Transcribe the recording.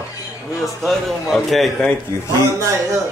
Real study on my Okay, thank you. All night, huh?